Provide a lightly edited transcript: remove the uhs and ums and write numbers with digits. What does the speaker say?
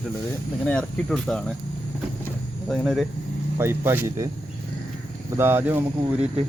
ഉള്ളത് ഇതിങ്ങനെ ഇറക്കിയിട്ട് കൊടുത്തതാണ്. അതങ്ങനെ ഒരു പൈപ്പാക്കിയിട്ട് അപ്പോൾ ഇതാദ്യം നമുക്ക് ഊരിയിട്ട്.